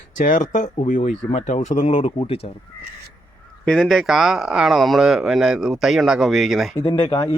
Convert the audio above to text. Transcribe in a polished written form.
ചേർത്ത് ഉപയോഗിക്കും, മറ്റ് ഔഷധങ്ങളോട് കൂട്ടിച്ചേർത്ത്. ഇതിൻ്റെ കാ ആണോ നമ്മൾ പിന്നെ തൈ ഉണ്ടാക്കാൻ ഉപയോഗിക്കുന്നത്? ഇതിൻ്റെ.